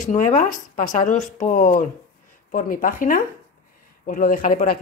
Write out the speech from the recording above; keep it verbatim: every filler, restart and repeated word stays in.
Nuevas, pasaros por, por mi página, os lo dejaré por aquí.